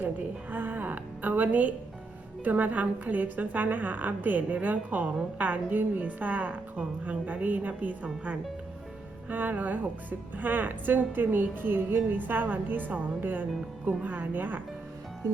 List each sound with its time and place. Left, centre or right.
0.5 s a woman's voice: right